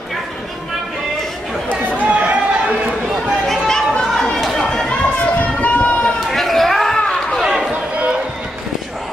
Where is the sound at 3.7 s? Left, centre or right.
Centre.